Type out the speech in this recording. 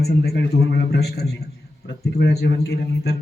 संध्याकाळी दोन वेळा ब्रश करणे, प्रत्येक वेळा जेवण केल्यानंतर.